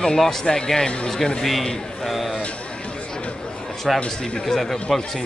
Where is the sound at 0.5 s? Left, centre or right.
Centre.